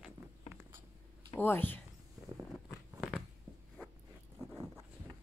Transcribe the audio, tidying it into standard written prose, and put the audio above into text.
Ой.